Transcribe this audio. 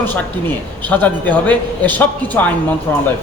সাক্ষী নিয়ে সাজা দিতে হবে, এসব কিছু আইন মন্ত্রণালয়।